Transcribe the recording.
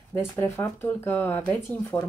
Despre faptul că aveți informații.